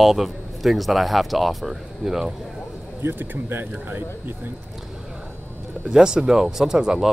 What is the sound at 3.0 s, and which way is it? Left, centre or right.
Speech, right.